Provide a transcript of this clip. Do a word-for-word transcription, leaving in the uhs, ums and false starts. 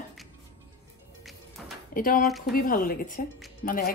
এটাও আমার খুবই ভালো লেগেছে, মানে।